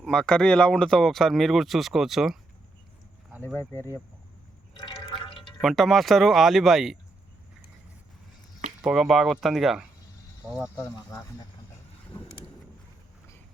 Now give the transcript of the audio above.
మా కర్రీ ఎలా వండుతాం ఒకసారి మీరు కూడా చూసుకోవచ్చు. అలీబాయ్ పేరు చెప్పు. వంట మాస్టరు ఆలీబాయి. పొగ బాగా వస్తుందిగా. పొగ వస్తుంది మరి, రాకుండా ఎట్లుంటుంది?